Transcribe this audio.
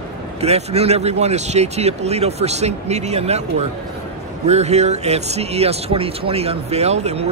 Good afternoon, everyone. It's JT Ippolito for Sync Media Network. We're here at CES 2020 Unveiled, and we're